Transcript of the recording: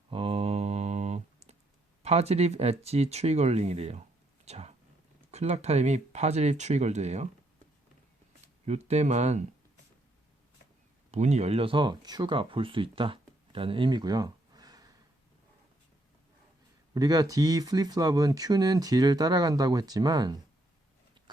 Positive edge triggering이래요. 자, clock time이 positive triggered예요. 요때만 문이 열려서 Q가 볼 수 있다 라는 의미고요. 우리가 D flip-flop은 Q는 D를 따라간다고 했지만.